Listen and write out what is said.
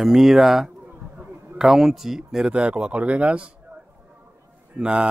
Nyamira County nere tayari kobakorera egasi na.